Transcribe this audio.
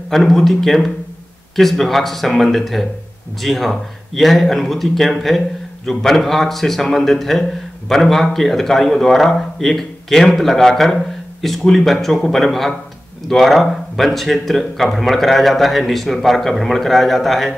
अनुभूति कैंप किस विभाग से संबंधित है? जी हाँ, यह अनुभूति कैंप है जो वन विभाग से संबंधित है। वन विभाग के अधिकारियों द्वारा एक कैंप लगाकर स्कूली बच्चों को वन विभाग द्वारा वन क्षेत्र का भ्रमण कराया जाता है, नेशनल पार्क का भ्रमण कराया जाता है।